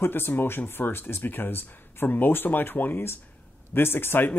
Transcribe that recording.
Put this emotion first is because for most of my 20s, this excitement